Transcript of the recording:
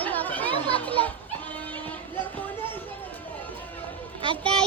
आता.